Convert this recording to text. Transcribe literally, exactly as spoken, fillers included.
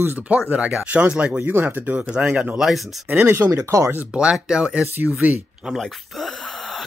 the part that I got. Sean's like, well, you're gonna have to do it because I ain't got no license. And then they show me the car. It's this blacked out S U V. I'm like, fuck.